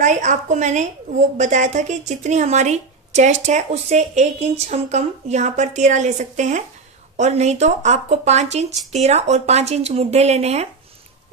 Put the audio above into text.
आपको मैंने वो बताया था कि जितनी हमारी चेस्ट है उससे 1 इंच हम कम यहाँ पर तीरा ले सकते हैं, और नहीं तो आपको 5 इंच तीरा और 5 इंच मुड्ढे लेने हैं।